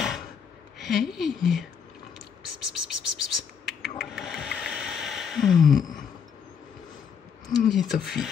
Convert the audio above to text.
Hey. Psst, psst, psst, psst, psst. Hm. So fies.